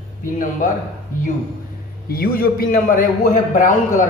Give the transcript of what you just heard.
Pin number you जो pin number है वो है ब्राउन कलर।